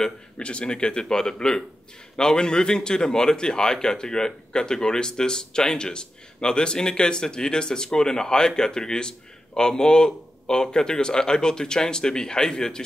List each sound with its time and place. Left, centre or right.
0.4 s speech: left